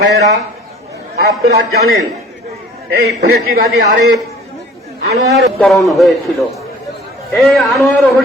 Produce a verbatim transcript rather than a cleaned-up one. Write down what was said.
ভাইয়েরা, আপনারা জানেন, এই ফেসিবাদী আরিফ আনোয়ার তরণ হয়েছিল। এই আনোয়ার।